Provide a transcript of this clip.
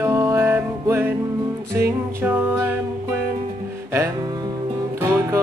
Cho em quên, xin cho em quên, em thôi không.